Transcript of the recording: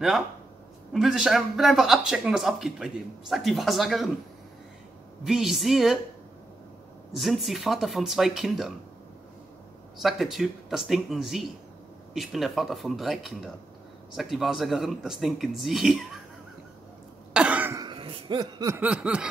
Ja? Und will einfach abchecken, was abgeht bei dem. Sagt die Wahrsagerin: Wie ich sehe, sind Sie Vater von zwei Kindern. Sagt der Typ: Das denken Sie. Ich bin der Vater von drei Kindern. Sagt die Wahrsagerin: Das denken Sie.